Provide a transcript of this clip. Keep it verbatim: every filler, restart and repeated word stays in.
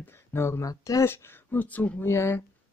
Norma też odsłuchuje.